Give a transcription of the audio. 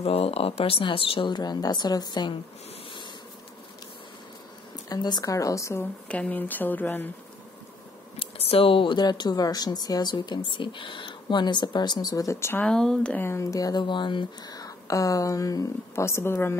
Role, or a person has children, that sort of thing. And this card also can mean children. So there are two versions here, as we can see. One is a person with a child, and the other one, possible